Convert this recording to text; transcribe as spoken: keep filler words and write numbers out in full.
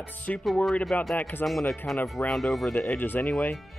Super worried about that because I'm gonna kind of round over the edges anyway.